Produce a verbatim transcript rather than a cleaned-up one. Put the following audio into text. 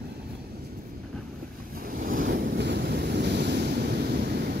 (no speech)